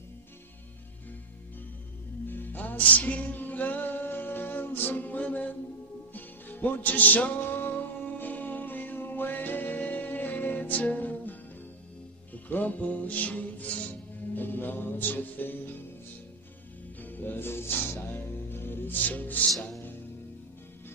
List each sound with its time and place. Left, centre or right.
2.2 s music: left
12.4 s music: left
17.0 s music: left